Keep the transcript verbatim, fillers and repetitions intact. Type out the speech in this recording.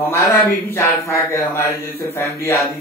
हमारा भी विचार था कि हमारे जैसे फैमिली आदि।